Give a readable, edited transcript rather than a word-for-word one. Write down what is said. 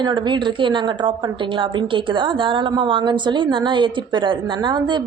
என்னோடய வீடு இருக்குது, என்ன அங்கே ட்ராப் பண்ணுறீங்களா அப்படின்னு கேட்குது. தாராளமாக வாங்கன்னு சொல்லி இந்த அண்ணா ஏற்றிட்டு போயிறாரு. இந்த அண்ணா வந்து